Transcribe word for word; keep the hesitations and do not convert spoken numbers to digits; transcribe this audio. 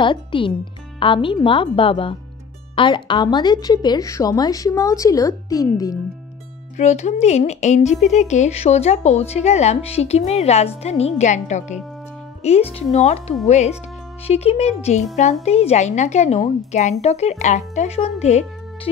তিন, আমি, মা, বাবা। আর আমাদের ট্রিপের সময়সীমাও ছিল তিন দিন। প্রথম দিন এনজিপি থেকে সোজা পৌঁছে গেলাম সিকিমের রাজধানী গ্যাংটকে। ইস্ট, নর্থ, ওয়েস্ট সিকিমের যেই প্রান্তেই যাই না কেন, গ্যাংটকের একটা সন্ধে।